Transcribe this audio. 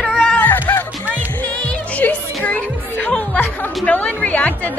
Around my face. She screamed so loud. No one reacted.